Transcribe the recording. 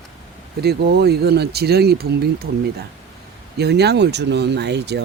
그리고 이거는 지렁이 분빈토입니다. 영양을 주는 아이죠.